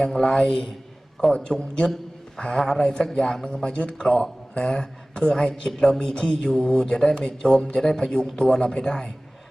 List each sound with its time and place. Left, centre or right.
0.0 s a man's voice: centre